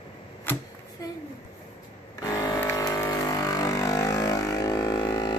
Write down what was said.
فين؟